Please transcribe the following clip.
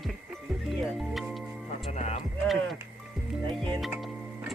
ไอ้เหี้ย ผักสนาม เออ ใจเย็น